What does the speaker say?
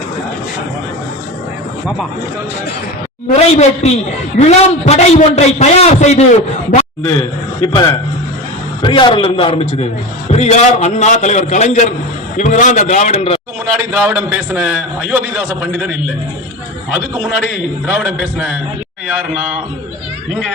நிறைவேற்றி இளம் படை ஒன்றை தயார் செய்து வந்து இப்ப பெரியார்ல இருந்து ஆரம்பிச்சது. பெரியார், அண்ணா, தலைவர் கலைஞர் இவங்க தான் அந்த திராவிடன்ற. அதுக்கு முன்னாடி திராவிடம் பேசின அயோத்திதாச பண்டிதர் இல்லை. அதுக்கு முன்னாடி திராவிடம் பேசின யாருன்னா இங்க.